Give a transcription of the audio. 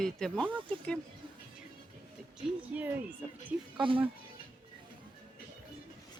Тематики. Такі є, і з автівками.